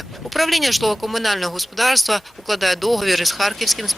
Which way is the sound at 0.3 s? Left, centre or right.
Centre.